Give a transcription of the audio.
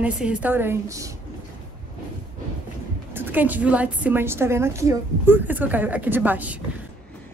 Nesse restaurante. Tudo que a gente viu lá de cima, a gente tá vendo aqui, ó. Quase que eu caio aqui de baixo.